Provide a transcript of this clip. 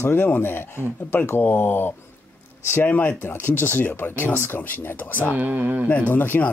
それでもね、やっぱりこう、試合前っていうのは緊張するよ。やっぱり怪我するかもしれないとかさ、ね、どんな怪我。